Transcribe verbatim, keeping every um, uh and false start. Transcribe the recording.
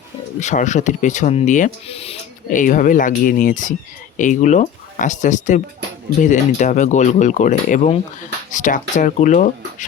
সরস্বতীর পেছন দিয়ে এইভাবে লাগিয়ে নিয়েছি। এইগুলো আস্তে আস্তে বেঁধে নিতে হবে গোল গোল করে এবং স্ট্রাকচারগুলো।